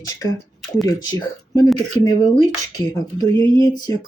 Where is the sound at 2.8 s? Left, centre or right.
Centre.